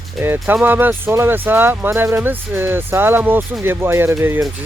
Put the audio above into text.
Tamamen sola ve sağa manevramız sağlam olsun diye bu ayarı veriyorum size.